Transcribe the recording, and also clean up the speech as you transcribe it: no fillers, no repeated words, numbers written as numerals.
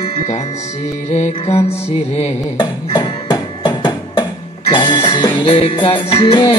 Kansire, kansire. Kansire, kansire.